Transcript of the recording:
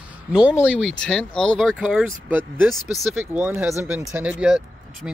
Normally we tint all of our cars, but this specific one hasn't been tinted yet, which means